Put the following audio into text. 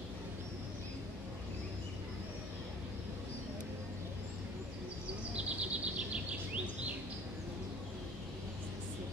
(no speech)